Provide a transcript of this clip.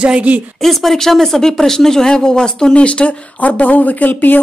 जाएगी। इस परीक्षा में सभी प्रश्न जो है वो वस्तुनिष्ठ और बहुविकल्पीय।